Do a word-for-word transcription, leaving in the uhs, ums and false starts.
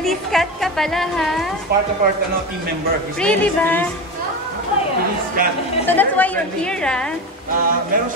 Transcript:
Feliz Cat ka pala, ha? He's part of our ano, team member. His name is Really ba? Feliz. Feliz Cat. So that's why you're here, ah? Uh, meron.